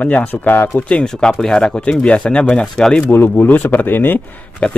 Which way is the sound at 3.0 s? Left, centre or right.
Left.